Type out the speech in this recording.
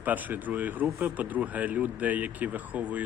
Першої, другої групи. По-друге, люди, які виховують.